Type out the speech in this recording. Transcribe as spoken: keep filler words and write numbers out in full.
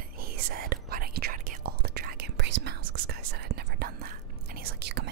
He said, why don't you try to get all the Dragon Priest masks? 'Cause I said I'd never done that. And he's like, you can